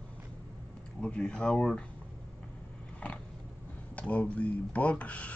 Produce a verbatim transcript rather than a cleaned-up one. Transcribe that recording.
O J Howard of the Bucks.